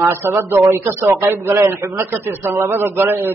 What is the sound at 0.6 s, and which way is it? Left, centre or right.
A man's voice, right.